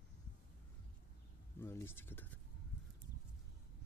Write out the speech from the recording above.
Ну, листик этот.